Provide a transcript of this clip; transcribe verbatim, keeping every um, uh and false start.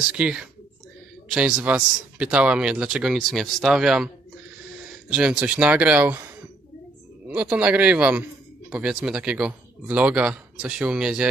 Wszystkich. Część z Was pytała mnie, dlaczego nic nie wstawiam, żebym coś nagrał. No to nagrywam, powiedzmy, takiego vloga, co się u mnie dzieje.